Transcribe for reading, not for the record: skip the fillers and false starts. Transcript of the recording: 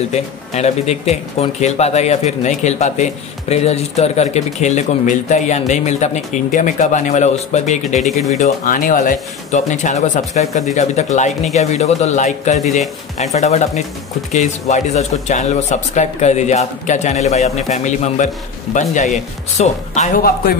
खेलते एंड अभी देखते हैं कौन खेल पाता है या फिर नहीं खेल पाते। प्री रजिस्टर करके भी खेलने को मिलता है या नहीं मिलता, अपने इंडिया में कब आने वाला है उस पर भी एक डेडिकेट वीडियो आने वाला है। तो अपने चैनल को सब्सक्राइब कर दीजिए, अभी तक लाइक नहीं किया वीडियो को तो लाइक कर दीजिए एंड फटाफट अपने खुद के इस वाईडी सर्च को चैनल को सब्सक्राइब कर दीजिए। आप क्या चैनल है भाई, अपने फैमिली मेम्बर बन जाइए। सो I hope आपको।